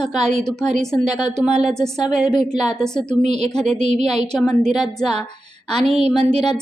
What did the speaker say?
सकाळी, दुपारी, संध्याकाळ तुम्हाला जसा वेळ भेटला तसं तुम्ही एखाद्या देवी आईच्या मंदिरात जा आणि मंदिरात.